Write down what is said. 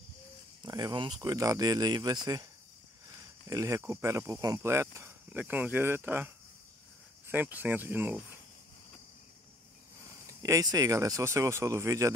Aí vamos cuidar dele aí, ver se ele recupera por completo. Daqui uns dias ele tá 100% de novo. E é isso aí, galera. Se você gostou do vídeo, já